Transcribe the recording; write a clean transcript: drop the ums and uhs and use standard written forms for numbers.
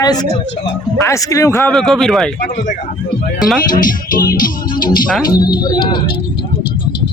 Ice cream খাওয়াবে কবির ভাই না? হ্যাঁ।